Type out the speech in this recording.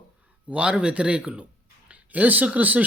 వారు వ్యతిరేకులు. యేసుక్రీస్తు.